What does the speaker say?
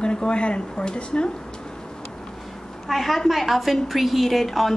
I'm going to go ahead and pour this now. I had my oven preheated on